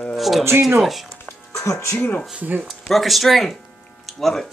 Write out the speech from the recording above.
Still Cochino. Cochino. Broke a string. Love it.